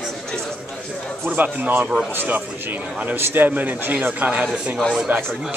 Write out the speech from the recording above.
What about the nonverbal stuff with Geno? I know Stedman and Geno kind of had their thing all the way back. Are you